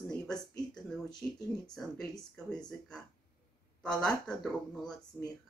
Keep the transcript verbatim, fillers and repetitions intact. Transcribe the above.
И воспитанной учительницы английского языка. Палата дрогнула от смеха.